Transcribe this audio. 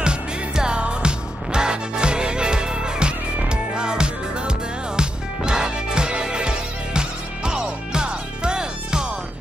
Me down. Oh, I really love them. All my friends on.